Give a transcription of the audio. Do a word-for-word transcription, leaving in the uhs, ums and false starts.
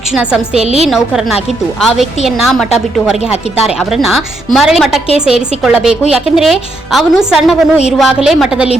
ಶಿಕ್ಷಣ ಸಂಸ್ಥೆಯಲ್ಲಿ ನೌಕರನಾಗಿದ್ದು, ಆ ವ್ಯಕ್ತಿಯನ್ನ ಮಠ ಬಿಟ್ಟು ಹೊರಗೆ ಹಾಕಿದ್ದಾರೆ. ಅವರನ್ನ ಮರಳಿ ಮಠಕ್ಕೆ ಸೇರಿಸಿಕೊಳ್ಳಬೇಕು. ಯಾಕೆಂದ್ರೆ ಅವನು ಸಣ್ಣವನು ಇರುವಾಗಲೇ ಮಠದಲ್ಲಿ.